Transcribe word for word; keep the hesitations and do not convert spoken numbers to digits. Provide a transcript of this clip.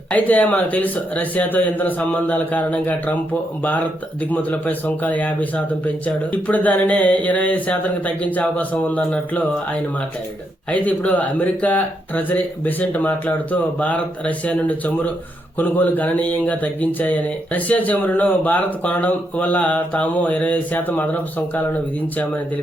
అయితే మనకు తెలుసు, రష్యాతో ఇంధన సంబంధాల కారణంగా ట్రంప్ భారత్ దిగుమతులపై సుంకాలు యాభై శాతం పెంచాడు. ఇప్పుడు దానిని ఇరవై ఐదు శాతానికి తగ్గించే అవకాశం ఉందన్నట్లు ఆయన మాట్లాడాడు. అయితే ఇప్పుడు అమెరికా ట్రెజరీ బెసెంట్ మాట్లాడుతూ భారత్ రష్యా నుండి చమురు కొనుగోలు గణనీయంగా తగ్గించాయని, రష్యా చమురును భారత్ కొనడం వల్ల తాము ఇరవై శాతం అదనపు సుంకాలను విధించామని తెలిపారు.